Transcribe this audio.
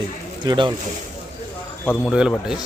355, 13,000 పడ్డాయి.